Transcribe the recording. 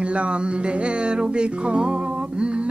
Land är och vi komna.